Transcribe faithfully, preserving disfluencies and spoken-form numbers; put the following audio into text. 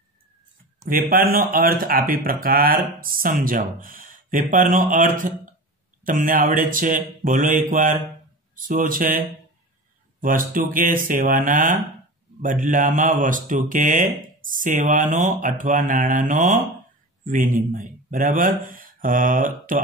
વેપારનો અર્થ આપી પ્રકાર સમજાવો. વેપારનો અર્થ તમને આવડે જ છે, બોલો એકવાર, શું છે? વસ્તુ કે સેવાના બદલામાં વસ્તુ કે સેવાનો અથવા નાણાંનો વિનિમય, બરાબર. તો.